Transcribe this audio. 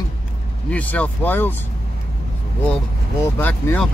New South Wales. It's a while back now.